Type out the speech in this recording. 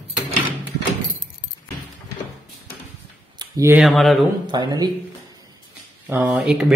ये है हमारा रूम फाइनली। एक।